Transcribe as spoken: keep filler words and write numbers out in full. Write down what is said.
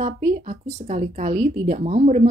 Tapi aku sekali-kali tidak mau.